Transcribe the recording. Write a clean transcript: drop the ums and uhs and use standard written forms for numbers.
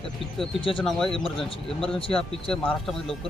त्या पिक्चरचं नाव आहे इमर्जन्सी. इमर्जन्सी हा पिक्चर महाराष्ट्रामध्ये लवकर.